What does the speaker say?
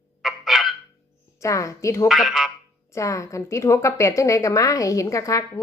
กับ 8 จ้า ติด 6 กับ ครับ จ้า คันติด 6 กับ 8 จังใดก็มาให้เห็นคักๆ